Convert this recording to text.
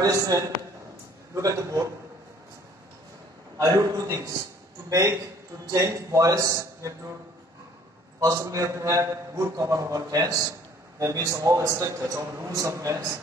Dear student, look at the board. I do two things. To change voice, you have to first of all you have to have good command over tense. That means all structures, all rules of tense.